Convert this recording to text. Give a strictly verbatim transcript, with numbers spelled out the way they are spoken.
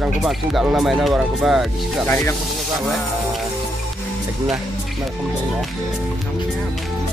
Rangko ba chung dalna maina warangko ba gisik Gari rangko ekna malkom dong.